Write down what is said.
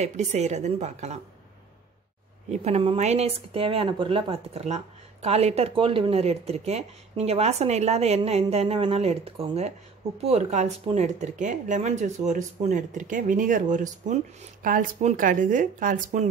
எப்படி செய்கிறதுன்னு பார்க்கலாம். இப்போ நம்ம மயனேஸ்க்கு தேவையான பொருளை பார்த்துக்கலாம். 1/4 litre gold winner எடுத்திருக்கேன். நீங்கள் வாசனை இல்லாத எண்ணெய் எந்த எண்ணெய் வேணாலும் எடுத்துக்கோங்க. உப்பு ஒரு 1/4 ஸ்பூன் எடுத்திருக்கேன். லெமன் ஜூஸ் 1 spoon எடுத்திருக்கேன். Vinegar 1 spoon, 1/4 spoon கடுகு, 1/4 ஸ்பூன்.